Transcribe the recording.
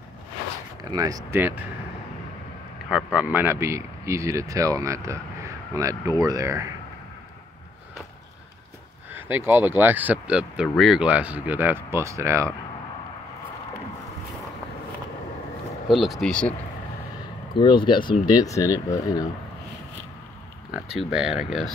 Got a nice dent. Hard part might not be easy to tell on that door there. I think all the glass except the rear glass is good. That's busted out. Hood looks decent. Grill's got some dents in it, but you know, not too bad, I guess.